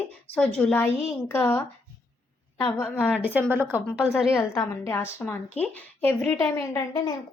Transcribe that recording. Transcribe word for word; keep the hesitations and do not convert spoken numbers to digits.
So July ఇంకా నవ డిసెంబర్లో కంపల్సరీ వెళ్తామండి ఆశ్రమానికి. ఎవ్రీ టైం ఏంటంటే నేను.